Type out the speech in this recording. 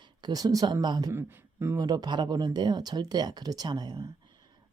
그 순수한 마음으로 바라보는데요. 절대 그렇지 않아요.